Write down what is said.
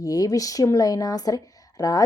ఏ విషయంలో అయినా సరే.